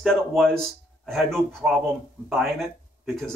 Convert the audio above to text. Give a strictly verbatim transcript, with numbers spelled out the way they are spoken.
That it was, I had no problem buying it because